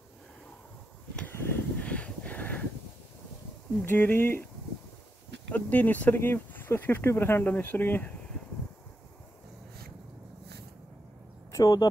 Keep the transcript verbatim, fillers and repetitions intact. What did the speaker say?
जीरी अद्धी निसर गई, fifty percent निसर गई। चौदह।